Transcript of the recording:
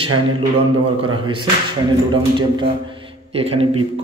শাইনের লোডাউন ব্যবহার করা হয়েছে। শাইনের লোডাউনটি আমরা এখানে বিপ।